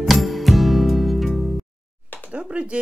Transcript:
Добрый день.